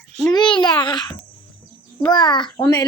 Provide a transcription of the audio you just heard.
Bine. Bu. Onu.